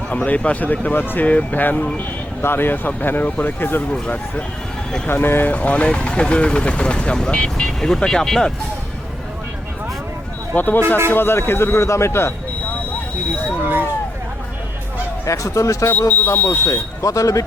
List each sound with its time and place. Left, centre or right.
0.3 s speech: left
5.0 s speech: left; by 8.5 s centre
10.5 s speech: left
10.8 s speech: right
11.1 s speech: left
13.6 s speech: right
15.3 s speech: left
15.9 s speech: left
16.7 s speech: left